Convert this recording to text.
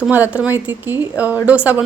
तुम्हाला तर माहिती की डोसा.